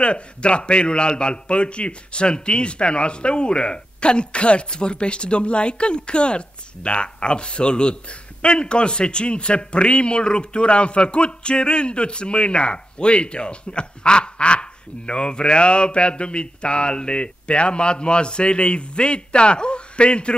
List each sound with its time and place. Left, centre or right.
0.0 s a man's voice: left